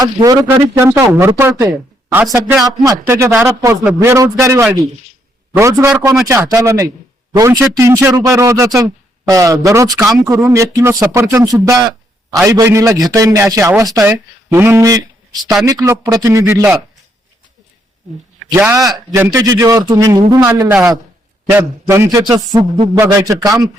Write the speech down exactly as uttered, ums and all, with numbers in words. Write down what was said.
आज गोरगरीब जनता होरपळते. आज सगळे आत्महत्याच्या दारात पोहोचलं. बेरोजगारी वाढली, रोजगार कोणाच्या हाताला नाही. दोनशे तीनशे रुपये रोजाचं अं, दररोज काम करून एक किलो सफरचंद सुद्धा आई बहिणीला घेता येत नाही अशी अवस्था आहे. म्हणून मी स्थानिक लोकप्रतिनिधीला, ज्या जनतेच्या जीवावर तुम्ही निवडून आलेले आहात, त्या जनतेचं सुख दुःख बघायचं काम.